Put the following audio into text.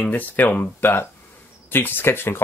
In this film, but due to scheduling